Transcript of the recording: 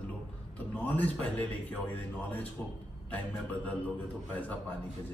लो। तो नॉलेज पहले लेके आओ, यदि नॉलेज को टाइम में बदल दोगे तो पैसा पानी के।